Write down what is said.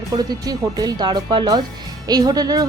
করে দিচ্ছি hotel Dwarka lodge. এই হোটেলেরও।